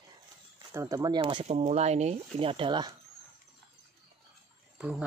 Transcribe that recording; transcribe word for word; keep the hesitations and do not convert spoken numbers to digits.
Teman-teman yang masih pemula ini, ini adalah bunga.